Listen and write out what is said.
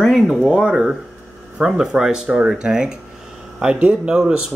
Draining the water from the Frystarter tank, I did notice